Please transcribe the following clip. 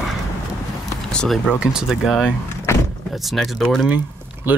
So they broke into the guy that's next door to me.